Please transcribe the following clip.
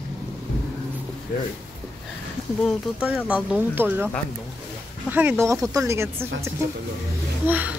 너도 떨려? 나 너무 떨려. 난 너무 떨려. 하긴 너가 더 떨리겠지, 솔직히. 진짜 떨려.